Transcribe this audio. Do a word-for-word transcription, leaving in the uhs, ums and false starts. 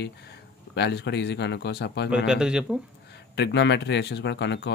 Values కూడా ఈజీగా కనుక్కో. సపోజ్ మనం పెద్దగా చెప్పు. ట్రిగ్నోమెట్రీ రేషియోస్ కూడా కనుక్కో.